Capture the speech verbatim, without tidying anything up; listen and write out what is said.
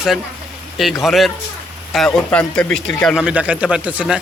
এই ঘরের ওই প্রান্তে বৃষ্টির কারণে আমি দেখাইতে পারতেছি না।